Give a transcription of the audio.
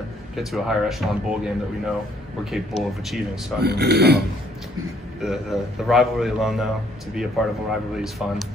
Get to a higher echelon bowl game that we know we're capable of achieving. So I mean, the rivalry alone, though, to be a part of a rivalry is fun.